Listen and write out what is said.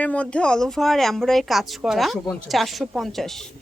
এর মধ্যে all over embroidery কাজ করা। 450। 450।